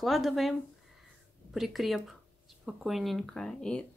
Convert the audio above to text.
Складываем прикреп спокойненько и